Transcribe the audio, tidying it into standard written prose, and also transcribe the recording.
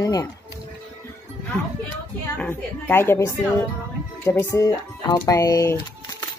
เนี่ย ไกด์จะไปซื้อเอาไป